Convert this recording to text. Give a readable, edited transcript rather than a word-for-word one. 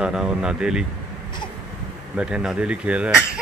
और नादे अली बैठे हैं, नादे अली खेल रहा है।